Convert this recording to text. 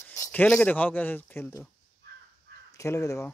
खेल के दिखाओ कैसे खेलते हो, खेल के दिखाओ।